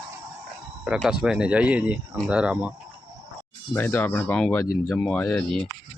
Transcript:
પ્રકાશભાઈને જઈએ છીએ અંધારામાં. ભાઈ, તો આપણે પાઉંભાજીને જમવા આવ્યા છીએ.